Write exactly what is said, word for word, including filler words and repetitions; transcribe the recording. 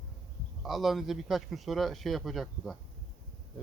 Allah'ın izniyle birkaç gün sonra şey yapacak bu da.